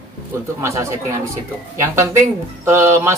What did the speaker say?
Untuk masalah settingan di situ. Yang penting.